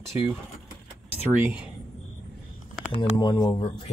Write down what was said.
2, 3, and then one over